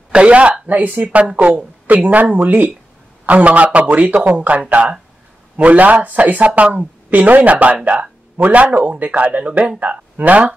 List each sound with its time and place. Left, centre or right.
0.1 s a woman's voice: right